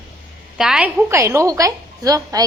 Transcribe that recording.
કાંઈ હુકાય નો હુકાય? જો.